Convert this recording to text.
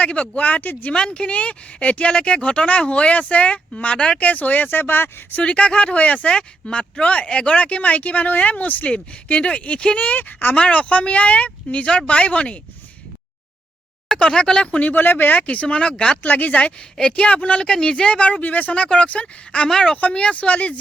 ৰাখিব, গুৱাহাটীত যিমানখিনি এতিয়ালৈকে ঘটনা হৈ আছে, মাৰ্ডাৰ কেছ হৈ আছে বা ছুৰিকাঘাত হৈ আছে, মাত্ৰ এগৰাকী মাইকী মানুহে মুছলিম, কিন্তু এইখিনি আমাৰ অসমীয়াই নিজৰ বাই ভনী। কথা ক'লে শুনিবলৈ বেয়া, কিছুমানৰ গাত লাগি যায়। এতিয়া আপোনালোকে নিজে বাৰু বিবেচনা কৰকচোন, আমাৰ অসমীয়া ছোৱালী।